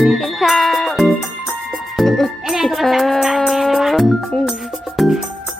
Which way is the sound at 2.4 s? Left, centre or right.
Centre.